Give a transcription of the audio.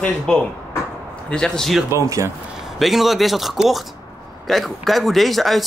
Deze boom. Dit is echt een zielig boompje. Weet je nog dat ik deze had gekocht? Kijk hoe deze eruit